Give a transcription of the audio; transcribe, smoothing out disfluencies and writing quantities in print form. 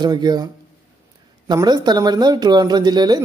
ശ്രമിക്കുക. നമ്മുടെ സ്ഥലം വരുന്നത് ട്രിവാൻഡ്രം ജില്ലയിലെ.